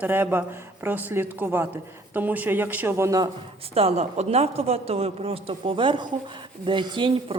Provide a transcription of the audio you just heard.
Треба прослідкувати, тому що якщо вона стала однакова, то ви просто поверху, де тінь.